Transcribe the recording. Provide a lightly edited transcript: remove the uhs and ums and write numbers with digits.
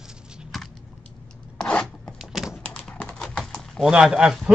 Well, no, I've put.